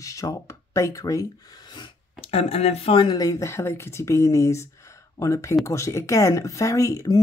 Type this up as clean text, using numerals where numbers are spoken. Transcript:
Shop Bakery. And then finally the Hello Kitty beanies on a pink washi. Again, very